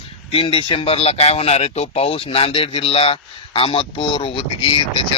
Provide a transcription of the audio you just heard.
3 डिसेंबरला काय होणार आहे, तो पाऊस नांदेड जिल्हा, अहमदपूर, उदगीर, त्याच्या.